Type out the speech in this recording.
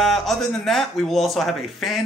Other than that, we will also have a fan